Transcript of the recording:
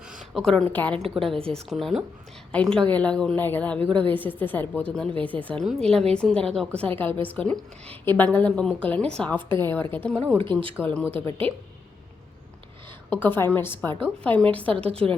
ఒక 2 క్యారెట్ కూడా వేసేసుకున్నాను. ఇంట్లో ఎలాగో ఉన్నాయి కదా, అవి కూడా వేసేస్తే సరిపోతుందని వేసేసాను. ఇలా వేసిన తర్వాత ఒక్కసారి కలిపేసుకొని ఈ బంగాళదుంప ముక్కలన్నీ సాఫ్ట్గా అయ్యే వరకు అయితే మనం ఉడికించుకోవాలి మూత పెట్టి ఒక 5 మినిట్స్ పాటు. 5 మినిట్స్ తర్వాత చూడండి.